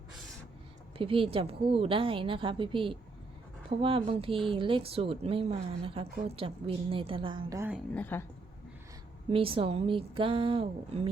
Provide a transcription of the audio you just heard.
พี่ๆจับคู่ได้นะคะพี่ๆ เพราะว่าบางทีเลขสูตรไม่มานะคะ ก็จับวินในตารางได้นะคะ มี2มี9